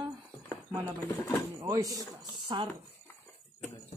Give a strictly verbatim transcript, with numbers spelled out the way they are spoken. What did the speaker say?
Mana banyak ini? Oh, dasar.